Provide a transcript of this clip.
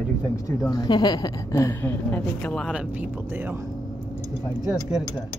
I do things too, don't I? I think a lot of people do. If I just get it to.